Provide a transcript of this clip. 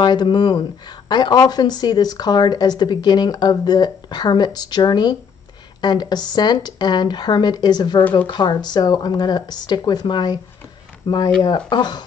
By the moon. I often see this card as the beginning of the Hermit's journey and ascent, and Hermit is a Virgo card, so I'm going to stick with my oh,